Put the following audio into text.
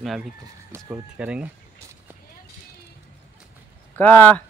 मैं अभी इसको करेंगे का।